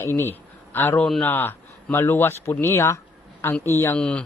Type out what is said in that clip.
Ini aron na maluwas pud niya ang iyang.